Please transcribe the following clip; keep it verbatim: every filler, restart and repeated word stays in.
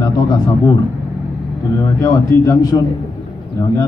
Natoka Sabur, tuliwekewa T junction, niongea.